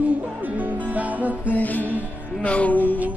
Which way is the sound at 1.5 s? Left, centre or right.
Left.